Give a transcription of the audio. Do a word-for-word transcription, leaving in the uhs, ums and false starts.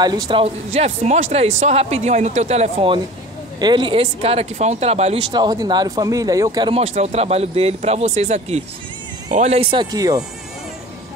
Extraordinário. Jefferson, mostra aí, só rapidinho aí no teu telefone. Ele, esse cara aqui faz um trabalho extraordinário, família. E eu quero mostrar o trabalho dele pra vocês aqui. Olha isso aqui, ó.